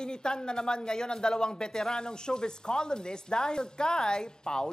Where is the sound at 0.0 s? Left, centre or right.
Centre.